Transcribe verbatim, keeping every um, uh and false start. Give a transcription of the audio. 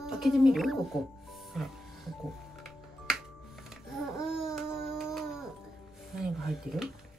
開けてみる？ここ。ほら、ここ。何が入ってる？